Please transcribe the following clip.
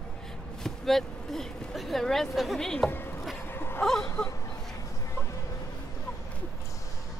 But the rest of me. Oh.